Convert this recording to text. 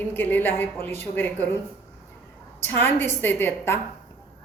केलेलं आहे पॉलिश वगैरे करून, छान दिसतंय ते आत्ता.